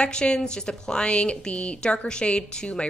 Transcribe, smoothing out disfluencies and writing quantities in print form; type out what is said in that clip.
Sections, just applying the darker shade to my